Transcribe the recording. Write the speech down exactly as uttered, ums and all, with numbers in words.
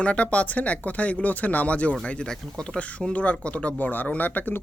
ওড়নাটা পাচ্ছেন, এক কথায় এগুলো হচ্ছে নামাজে ওড়না। এই যে দেখেন কতটা সুন্দর আর কতটা বড়, আর ওড়নাটা কিন্তু।